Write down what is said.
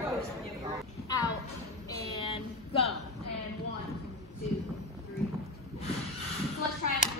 Out and go. And 1, 2, 3. So let's try it.